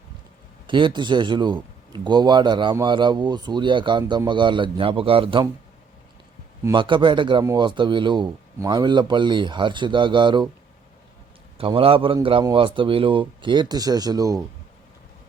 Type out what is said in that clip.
కీర్తిశేషులు గోవాడ రామారావు సూర్యకాంతమ్మ గార్ల జ్ఞాపకార్థం మక్కపేట గ్రామ వాస్తవ్యులు మామిళ్లపల్లి హర్షిత గారు, కమలాపురం గ్రామ వాస్తవ్యులు కీర్తిశేషులు.